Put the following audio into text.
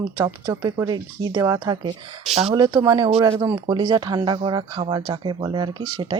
চপচপে করে ঘি দেওয়া থাকে, তাহলে তো মানে ওর একদম কলিজা ঠান্ডা করা খাবার যাকে বলে আর কি, সেটাই।